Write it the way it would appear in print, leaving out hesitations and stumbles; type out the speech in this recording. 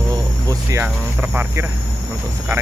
Bus yang terparkir untuk sekarang.